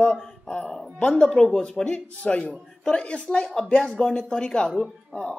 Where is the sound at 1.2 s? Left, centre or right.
Centre.